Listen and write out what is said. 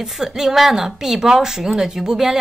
次。另外呢，闭包使用的局部变量。